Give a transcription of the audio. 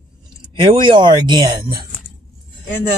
Here we are again. In the